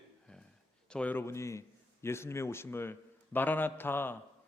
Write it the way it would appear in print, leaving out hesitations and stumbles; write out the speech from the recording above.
저와 여러분이 예수님의 오심을 마라나타.